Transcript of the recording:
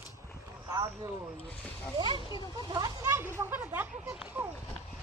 কিরকম ধরছে না, দীপঙ্কর দেখো।